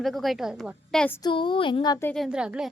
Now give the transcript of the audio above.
Kite ಹೊಟ್ಟೆ ಹಸ್ದು ಹೆಂಗಾಗ್ತೈತೆ ಅಂದರೆ ಆಗಲೇ.